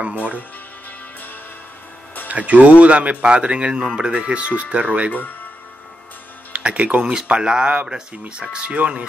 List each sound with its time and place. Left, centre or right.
2.2 s speech: right
6.5 s speech: right